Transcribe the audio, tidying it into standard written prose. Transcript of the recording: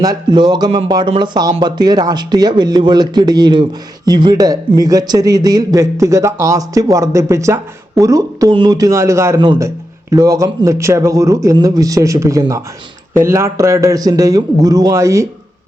എന്നാൽ ലോകമെമ്പാടുമുള്ള സാമ്പത്തിക രാഷ്ട്രീയ വെല്ലുവിളിക്കിടയിലും ഇവിടെ മികച്ച രീതിയിൽ വ്യക്തിഗത ആസ്തി വർദ്ധിപ്പിച്ച ഒരു 94-കാരനുണ്ട്. ലോകം നിക്ഷേപ ഗുരു എന്ന് വിശേഷിപ്പിക്കുന്ന, എല്ലാ ട്രേഡേഴ്സിന്റെയും ഗുരുവായി.